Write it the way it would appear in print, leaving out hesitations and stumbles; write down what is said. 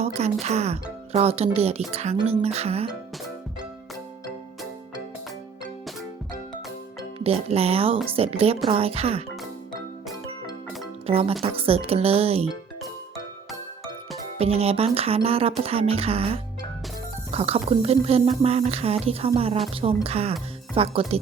ากันค่ะ รอจนเดือดอีกครั้งหนึ่งนะคะ เดือดแล้วเสร็จเรียบร้อยค่ะ เรามาตักเสิร์ฟกันเลย เป็นยังไงบ้างคะ น่ารับประทานไหมคะ ขอขอบคุณเพื่อนๆมากๆนะคะ ที่เข้ามารับชมค่ะ ฝากกดติด